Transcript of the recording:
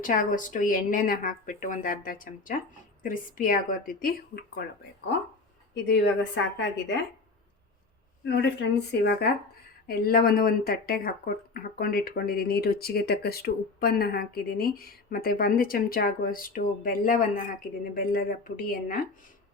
ಆಗುವಷ್ಟು ಎಣ್ಣೆನ ಹಾಕಿಬಿಟ್ಟು ಒಂದು ಅರ್ಧ ಚಮಚ ಕ್ರಿಸ್ಪಿ ಆಗೋ ರೀತಿ ಹುರ್ಕೊಳ್ಬೇಕು. ಇದು ಇವಾಗ ಸಾಕಾಗಿದೆ ನೋಡಿ ಫ್ರೆಂಡ್ಸ್. ಇವಾಗ ಎಲ್ಲವನ್ನು ಒಂದು ತಟ್ಟೆಗೆ ಹಾಕ್ಕೊಂಡು ಇಟ್ಕೊಂಡಿದ್ದೀನಿ. ರುಚಿಗೆ ತಕ್ಕಷ್ಟು ಉಪ್ಪನ್ನು ಹಾಕಿದ್ದೀನಿ ಮತ್ತು 1 ಚಮಚ ಆಗುವಷ್ಟು ಬೆಲ್ಲವನ್ನು ಹಾಕಿದ್ದೀನಿ, ಬೆಲ್ಲದ ಪುಡಿಯನ್ನು.